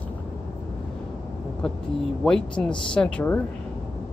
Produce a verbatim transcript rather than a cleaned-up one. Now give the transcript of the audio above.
We'll put the white in the center.